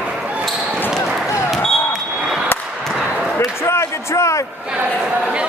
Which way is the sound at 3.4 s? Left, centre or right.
Left.